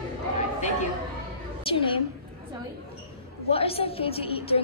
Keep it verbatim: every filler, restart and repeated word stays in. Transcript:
All right, thank you. What's your name? Zoe. What are some foods you eat during